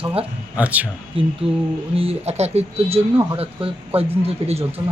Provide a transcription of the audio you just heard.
সবার। আচ্ছা। কিন্তু উনি একাকিত্বের জন্য হঠাৎ করে কয়েকদিন ধরে পেটে যন্ত্রণা।